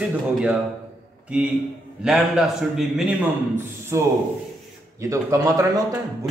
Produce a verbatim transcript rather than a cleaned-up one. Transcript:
सिद्ध हो गया कि lambda should be minimum. So ये तो कम मात्रा में होता है।